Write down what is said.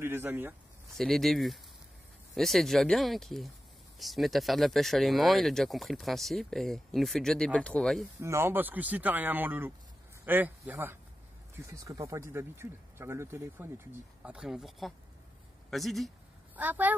Les amis. Hein. C'est les débuts. Mais c'est déjà bien, hein, qu'ils se mettent à faire de la pêche à l'aimant. Ouais. Il a déjà compris le principe et il nous fait déjà des belles trouvailles. Non, parce que si t'as rien, mon loulou. Eh, viens voir. Tu fais ce que papa dit d'habitude. Tu regardes le téléphone et tu dis, après on vous reprend. Vas-y, dis. Après.